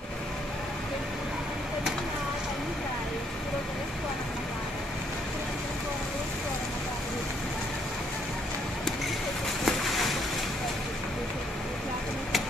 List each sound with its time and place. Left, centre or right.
9.7 s boat: centre